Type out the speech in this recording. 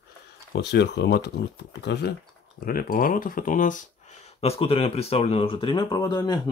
Вот сверху, покажи. Реле поворотов это у нас. На скутере она представлена уже тремя проводами.